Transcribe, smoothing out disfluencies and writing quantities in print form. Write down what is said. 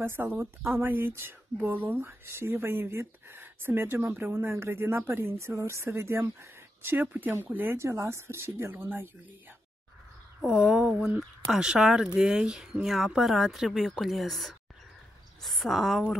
Vă salut, am aici bolul și vă invit să mergem împreună în grădina părinților să vedem ce putem culege la sfârșit de luna iulie. O, un așa ardei neapărat trebuie cules. Sau.